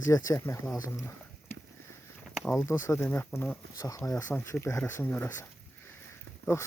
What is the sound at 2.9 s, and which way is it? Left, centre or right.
Speech, left.